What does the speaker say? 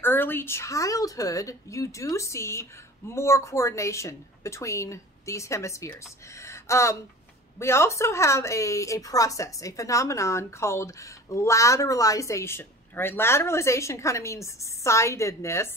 Early childhood, you do see more coordination between these hemispheres. We also have a process, a phenomenon called lateralization. All right, lateralization kind of means sidedness.